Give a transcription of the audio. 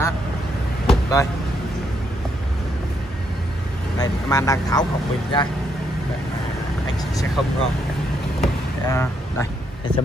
Đây. Đây em An đang tháo cọc bình ra. Đây, anh chị sẽ không đây.